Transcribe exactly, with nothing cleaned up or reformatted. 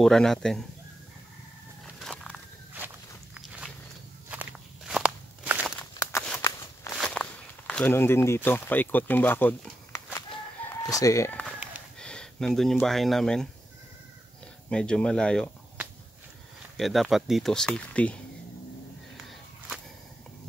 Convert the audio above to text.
Natin. Ganon din dito, paikot yung bakod. Kasi nandun yung bahay namin, medyo malayo. Kaya dapat dito safety.